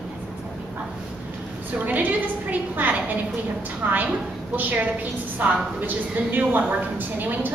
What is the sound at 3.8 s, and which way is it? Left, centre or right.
A woman's voice, right.